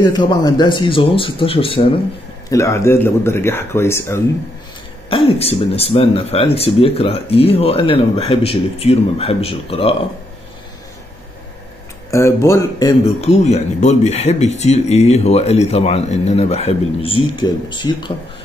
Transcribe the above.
هي طبعا عندها 16 ans، 16 سنة. الأعداد لابد أراجعها كويس قوي. أليكس بالنسبة لنا، فأليكس بيكره إيه؟ هو قال لي أنا ما بحبش ال lecture، ما بحبش القراءة. Paul aime beaucoup، يعني بول بيحب كتير إيه؟ هو قال لي طبعا إن أنا بحب ال musique، الموسيقى.